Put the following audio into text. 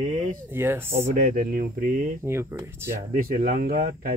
Yes. Over there the new bridge. New bridge. Yeah, this is longer.